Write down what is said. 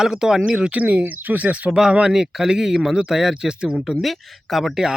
నాలుకతో అన్ని రుచిని చూసే స్వభావాన్ని కలిగి ఈ మందు తయారు చేస్తూ ఉంటుంది. కాబట్టి.